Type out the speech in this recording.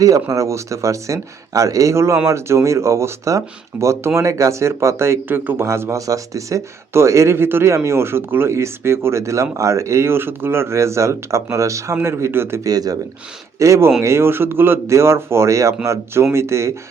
আপনারা বুঝতে পারছেন। আর এই হলো আমার জমির অবস্থা। বর্তমানে গাছের পাতা একটু একটু ভাঁজ ভাঁজ আসতেছে, তো এর ভিতরেই আমি ওষুধগুলো স্প্রে করে দিলাম। আর এই ওষুধগুলোর রেজাল্ট আপনারা সামনের ভিডিওতে পেয়ে যাবেন। এবং এই ওষুধগুলো দেওয়ার পরে আপনার জমিতে